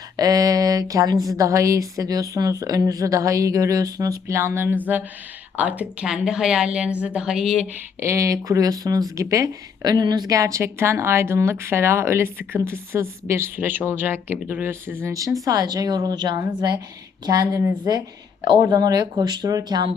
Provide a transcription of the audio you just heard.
Kendinizi daha iyi hissediyorsunuz, önünüzü daha iyi görüyorsunuz, planlarınızı artık kendi hayallerinizi daha iyi kuruyorsunuz gibi. Önünüz gerçekten aydınlık, ferah, öyle sıkıntısız bir süreç olacak gibi duruyor sizin için. Sadece yorulacağınız ve kendinizi oradan oraya koştururken.